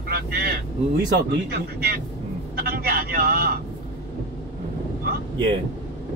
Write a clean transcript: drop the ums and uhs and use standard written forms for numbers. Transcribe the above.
그한테 의사 그러니까 그게 딴 게 아니야. 어? 예.